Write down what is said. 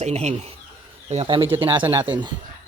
Sa inahin. So yan, kaya medyo tinaasan natin.